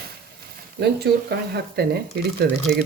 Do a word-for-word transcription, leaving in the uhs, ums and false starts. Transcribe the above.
ಇನ್ನೊಂಚೂರು ಕಾಳು ಹಾಕ್ತೇನೆ, ಹಿಡಿತದೆ ಹೇಗೆ.